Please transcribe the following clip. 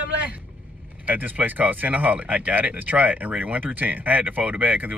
At this place called Scentaholic. I got it. Let's try it and rate it 1 through 10. I had to fold the bag because it